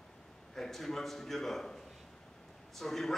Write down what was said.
had too much to give up. So he ran.